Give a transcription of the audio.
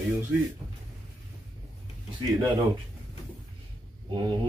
You don't see it? You see it now, don't you? Mm-hmm.